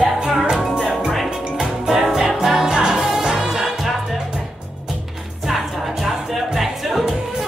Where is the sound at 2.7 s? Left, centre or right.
Centre.